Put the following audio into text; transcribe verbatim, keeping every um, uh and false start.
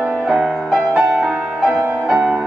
(no speech)